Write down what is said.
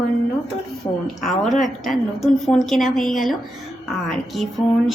নতুন ফোন, আবারও একটা নতুন ফোন কেনা হয়ে গেল। আর কি ফোন?